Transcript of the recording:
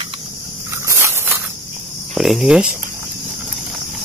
Kali ini guys.